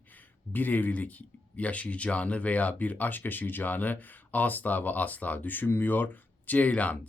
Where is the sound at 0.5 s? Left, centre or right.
Left.